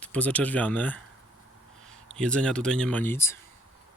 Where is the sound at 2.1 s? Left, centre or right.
Centre.